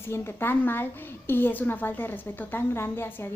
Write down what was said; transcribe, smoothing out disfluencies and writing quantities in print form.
Siente tan mal y es una falta de respeto tan grande hacia Dios.